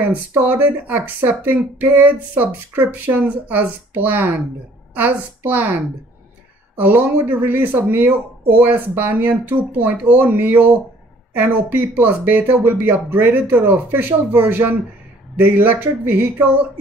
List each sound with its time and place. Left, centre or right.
0.0 s a woman's voice: right
6.8 s speech: right